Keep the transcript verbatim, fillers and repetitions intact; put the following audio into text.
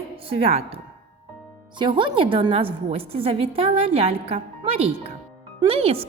Свято. Сьогодні до нас в гості завітала лялька Марійка. В неї.